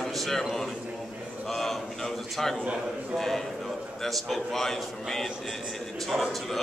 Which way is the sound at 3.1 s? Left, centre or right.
Centre.